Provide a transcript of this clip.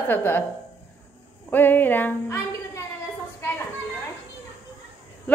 छ त। ओइ राम। आन्टीको च्यानललाई सब्स्क्राइब हानिदिनु है।